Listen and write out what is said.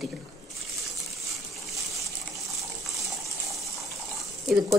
இது.